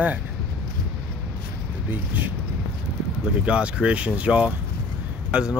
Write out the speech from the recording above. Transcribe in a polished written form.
That. The beach. Look at God's creations, y'all. Guys.